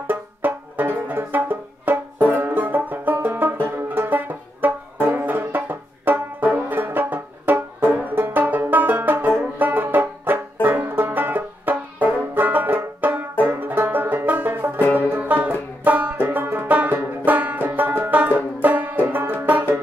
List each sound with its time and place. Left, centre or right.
0.0 s banjo: right
14.5 s music: right
15.0 s banjo: right